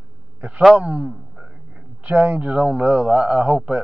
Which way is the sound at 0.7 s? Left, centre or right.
Right.